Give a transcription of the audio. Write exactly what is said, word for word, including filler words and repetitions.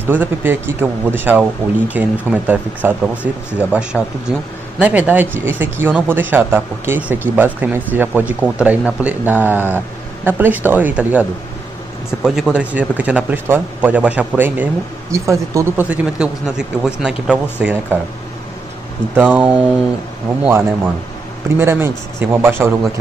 Dois app aqui que eu vou deixar o link aí nos comentários fixado pra vocês, pra vocês abaixar tudinho. Na verdade, esse aqui eu não vou deixar, tá? Porque esse aqui basicamente você já pode encontrar aí na Play, na, na Play Store aí, tá ligado? Você pode encontrar esse aplicativo na Play Store, pode abaixar por aí mesmo e fazer todo o procedimento que eu vou ensinar, eu vou ensinar aqui pra vocês, né, cara? Então, vamos lá, né, mano? Primeiramente, vocês vão baixar o jogo aqui.